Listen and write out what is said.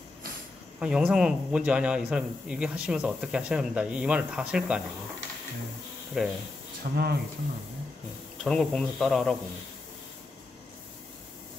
아, 영상만 뭔지 아냐. 이 사람 이게 하시면서 어떻게 하셔야 합니다. 이 말을 다 하실 거 아니야. 네. 그래. 자막이 좀 나네. 저런 걸 보면서 따라하라고.